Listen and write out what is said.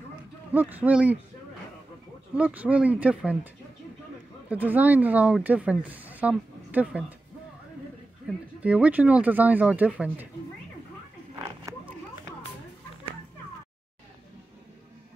Looks really different. The designs are different, some different. The original designs are different.